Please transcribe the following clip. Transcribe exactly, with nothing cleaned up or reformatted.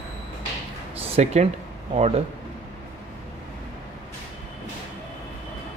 Second order.